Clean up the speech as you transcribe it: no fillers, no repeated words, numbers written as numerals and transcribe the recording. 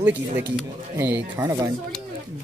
Lickilicky, a Carnivine.